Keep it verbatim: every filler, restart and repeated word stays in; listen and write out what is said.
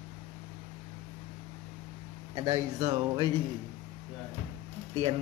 À, đây rồi. Tiền.